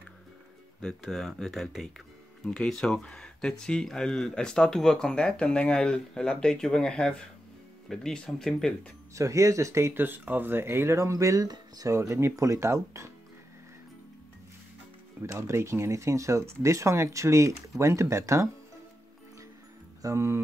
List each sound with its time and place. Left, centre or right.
0.7 s speech: centre
9.1 s speech: right
11.9 s speech: right
15.2 s speech: right
20.0 s speech: right